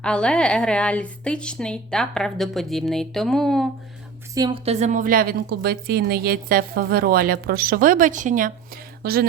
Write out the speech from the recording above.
Але реалістичний та правдоподібний. Тому всім, хто замовляв інкубаційне яйце Фавероля, прошу вибачення. Вже